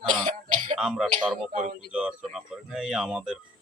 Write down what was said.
হ্যাঁ, আমরা সর্বোপরি পূজা অর্চনা করি না, এই আমাদের।